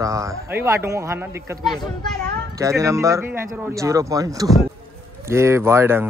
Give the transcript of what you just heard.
रहा है। अभी बांटूंगा खाना, दिक्कत को। कैदी नंबर 0.2। ये वाइड एंगल।